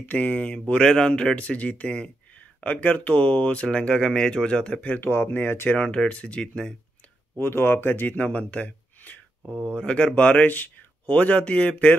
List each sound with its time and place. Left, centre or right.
0.1 s speech: left
4.8 s speech: left
5.8 s speech: left
7.3 s speech: left